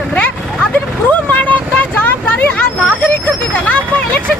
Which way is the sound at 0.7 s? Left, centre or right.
Left.